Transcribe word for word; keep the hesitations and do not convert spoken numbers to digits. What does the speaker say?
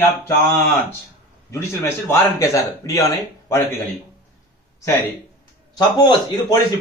Of charge. Judicial magistrate warrant கேஸாக பிடியாணை வழக்குகளில். சரி, சப்போஸ் இது போலீஸ்.